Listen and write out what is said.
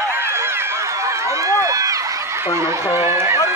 Final call.